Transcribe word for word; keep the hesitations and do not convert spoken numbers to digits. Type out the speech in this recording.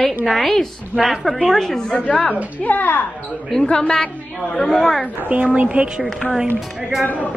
Nice, nice proportions. Good job. Yeah. You can come back for more. Family picture time. Hey guys.